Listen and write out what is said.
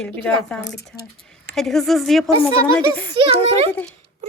Birazdan biter. Hadi hızlı hızlı yapalım o zaman hadi. Hadi hadi hadi.